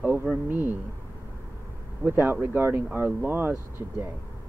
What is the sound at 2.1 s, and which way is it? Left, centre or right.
Speech, right.